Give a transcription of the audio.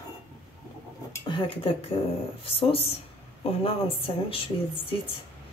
هكذاك فصوص، وهنا غنستعمل شوية الزيت.